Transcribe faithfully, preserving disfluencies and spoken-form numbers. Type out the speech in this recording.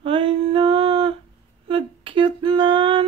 Ay na, nag-cute na.